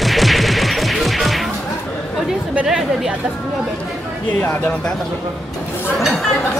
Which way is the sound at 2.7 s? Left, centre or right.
Centre.